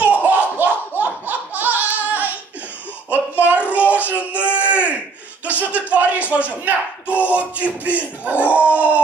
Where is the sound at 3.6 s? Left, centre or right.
Left.